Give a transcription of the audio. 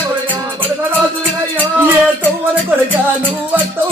ఏ తొవ్వన కొడుక నువ్వు.